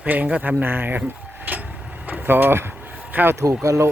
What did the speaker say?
แพงก็ทำนาครับ พอ ข้าวถูกก็โละ